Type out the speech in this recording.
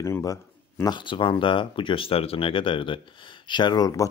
Bilin bax, Naxçıvanda bu göstərici nə qədərdir? Şərir Ordubad.